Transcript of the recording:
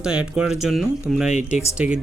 Add করার জন্য তোমরা এই টেক্সটটাকে।